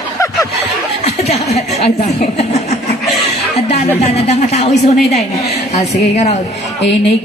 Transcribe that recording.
Adda. Adda, adda, adda nga tao isuna day. Sige ngarud. Inig.